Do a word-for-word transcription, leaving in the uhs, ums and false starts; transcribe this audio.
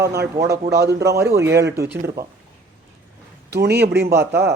நாள் போடக்கூடாதுன்ற மாதிரி ஒரு ஏழு எட்டு வச்சுட்டு இருப்பான். துணி அப்படின்னு பார்த்தா.